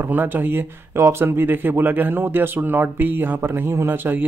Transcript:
होना चाहिए। Option B देखिए बोला गया है no there should not be, यहाँ पर नहीं होना चाहिए।